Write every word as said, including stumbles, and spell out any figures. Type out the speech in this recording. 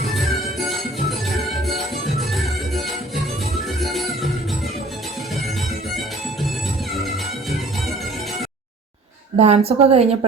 ഡാൻസൊക്കെ കഴിഞ്ഞപ്പോൾ.